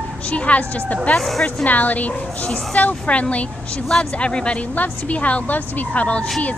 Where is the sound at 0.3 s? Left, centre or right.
Left.